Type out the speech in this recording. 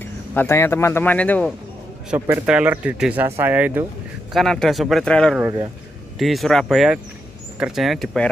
Katanya teman-teman itu sopir trailer di desa saya itu kan ada sopir trailer loh ya. Di Surabaya kerjanya di.